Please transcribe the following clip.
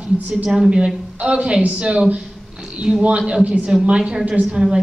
You'd sit down and be like, okay, so you want, okay, so my character is kind of like